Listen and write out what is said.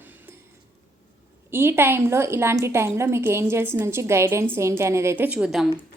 ఈ టైంలో, ఇలాంటి టైంలో మీకు ఏంజల్స్ నుంచి గైడెన్స్ ఏంటి అనేది అయితే చూద్దాము.